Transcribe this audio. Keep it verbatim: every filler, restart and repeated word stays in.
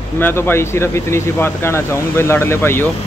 मैं तो भाई सिर्फ इतनी सी बात कहना चाहूँगा भाई, लाडले भाइयों।